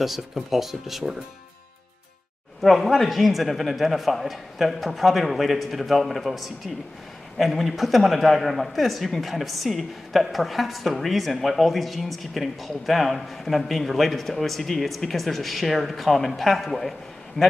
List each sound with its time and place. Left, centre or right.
0.0 s a man's voice: centre
2.6 s a man's voice: centre
17.4 s a man's voice: left